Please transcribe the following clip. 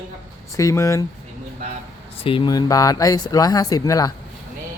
40,000 40,000 บาท 40,000 บาท ไอ้150นี่ล่ะ อันนี้